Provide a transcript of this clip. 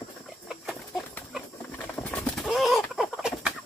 (no speech)